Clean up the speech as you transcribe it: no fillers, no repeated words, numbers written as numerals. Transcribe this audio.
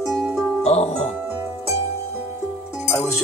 Oh. I was